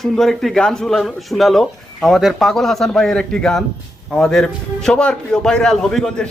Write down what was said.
সুন্দর একটি গান শোনালো আমাদের পাগল হাসান ভাইয়ের একটি গান, আমাদের সবার প্রিয় ভাইরাল হবিগঞ্জের।